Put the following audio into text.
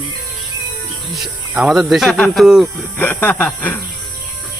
আমাদের দেশে কিন্তু।